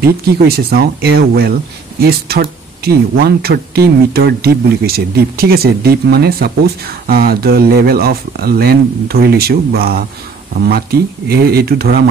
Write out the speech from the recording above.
বিত কি কৈছে চাওঁ, a well is 130 meter deep বুলি কৈছে। ডিপ, ঠিক আছে। ডিপ মানে suppose the level of land ধৰি লৈছোঁ বা মাটি, এইটো ধৰা।